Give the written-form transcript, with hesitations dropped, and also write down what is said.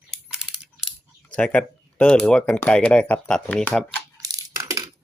ใช้คัตเตอร์หรือว่ากรรไกรก็ได้ครับ ตัดตรงนี้ครับ